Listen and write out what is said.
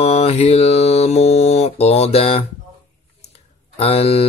Muqadah.